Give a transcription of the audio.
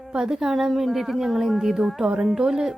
അപ്പോൾ അത് കാണാൻ വേണ്ടിയിട്ട് ഞങ്ങൾ എന്ത് ചെയ്തു, ടൊറന്റോയിൽ.